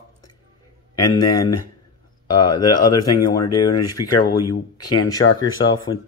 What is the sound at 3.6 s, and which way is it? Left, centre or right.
Speech, left.